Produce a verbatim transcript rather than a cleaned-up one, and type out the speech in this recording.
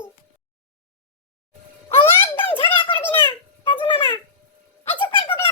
এই একদম ঝগড়া করবি না তোজু মামা। এই চুপ কর।